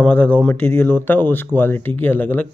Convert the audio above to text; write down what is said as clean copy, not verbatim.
हमारा raw material होता है उस क्वालिटी की अलग अलग।